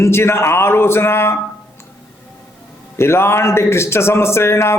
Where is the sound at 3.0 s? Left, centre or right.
Left.